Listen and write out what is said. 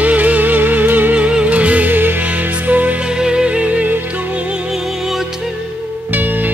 Sufletul tău.